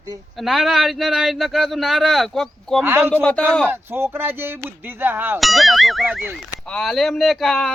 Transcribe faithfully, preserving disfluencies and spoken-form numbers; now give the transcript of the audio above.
ના ના, આ રીતના ના, આ રીતના કરે તો ના રે. કોક કોમ ધંધો બતાવો. છોકરા જેવી બુદ્ધિ છે, હાવ નાના છોકરા જેવી. આલે એમને.